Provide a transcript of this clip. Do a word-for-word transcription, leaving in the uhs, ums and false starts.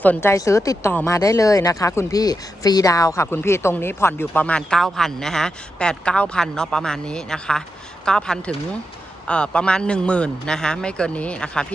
สนใจซื้อติดต่อมาได้เลยนะคะ คุณพี่ฟรีดาวน์ค่ะ คุณพี่ตรงนี้ผ่อนอยู่ประมาณ เก้าพัน นะคะแปด เก้าพันเนาะประมาณนี้นะคะ เก้าพัน ถึงเอ่อประมาณ หมื่นนะคะ ไม่เกินนี้นะคะ